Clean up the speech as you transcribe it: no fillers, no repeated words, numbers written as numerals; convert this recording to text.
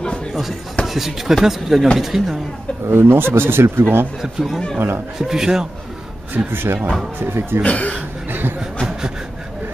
C'est celui que tu préfères, ce que tu l'as mis en vitrine, hein? Non, c'est parce que c'est le plus grand. C'est le plus grand? Voilà. C'est le plus cher? C'est le plus cher, ouais, c'est effectivement.